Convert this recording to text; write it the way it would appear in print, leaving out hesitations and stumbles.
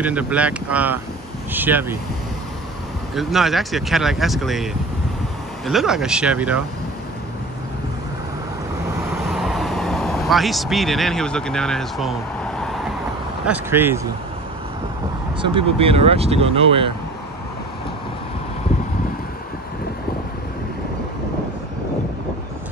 In the black Chevy. No, it's actually a Cadillac Escalade. It looked like a Chevy though. Wow, he's speeding and he was looking down at his phone. That's crazy. Some people be in a rush to go nowhere.